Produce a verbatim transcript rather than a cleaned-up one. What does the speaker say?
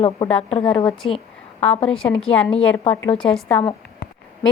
లోపు డాక్టర్ గారు వచ్చి ఆపరేషన్కి అన్ని ఏర్పాట్లు చేస్తాము.